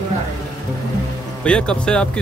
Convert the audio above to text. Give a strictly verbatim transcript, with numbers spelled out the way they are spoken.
भैया कब से आपकी?